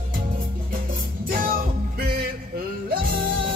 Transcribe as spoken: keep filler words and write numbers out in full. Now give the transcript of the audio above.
To be loved.